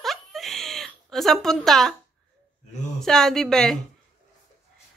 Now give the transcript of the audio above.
O, saan punta? Saan, di ba?